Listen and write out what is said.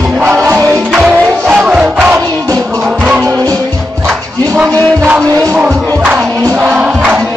জীবনে গানে মনকে টানে না।